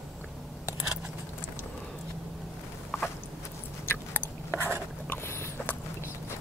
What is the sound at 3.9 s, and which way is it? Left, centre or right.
Chewing, left.